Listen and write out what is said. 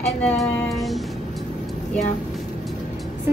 And then, yeah.